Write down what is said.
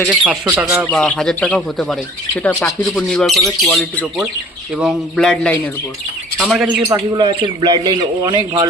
থেকে 700 টাকা বা 1000 টাকাও হতে পারে। সেটা পাখির উপর নির্ভর করবে, কোয়ালিটির ওপর এবং ব্লাড লাইনের উপর। আমার কাছে যে পাখিগুলো আছে ব্লাড লাইন অনেক ভালো।